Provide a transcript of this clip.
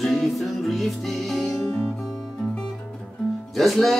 Drifting, drifting, just let.